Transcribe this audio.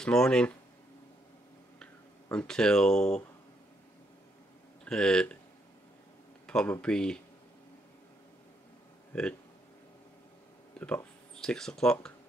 Morning until probably about 6 o'clock.